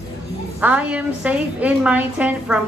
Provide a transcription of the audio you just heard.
I am safe in my tent from